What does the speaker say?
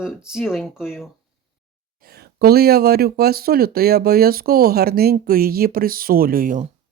ціленькою. Коли я варю квасолю, то я обов'язково гарненько її присолюю.